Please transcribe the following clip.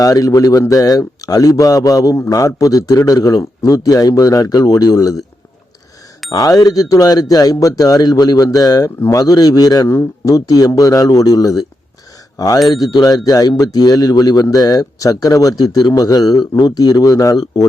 6இல் வெளிவந்த அலிபாபாவும் 40 திருடர்களும் 150 நாட்கள் ஓடியுள்ளது. 1956இல் வெளிவந்த மதுரை வீரன் 180 நாள் ஓடியுள்ளது. 1957இல் வெளிவந்த சக்கரவர்த்தி திருமகள் 120 நாள்.